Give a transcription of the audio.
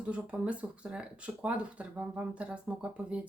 Dużo pomysłów, przykładów, które Wam teraz mogła powiedzieć.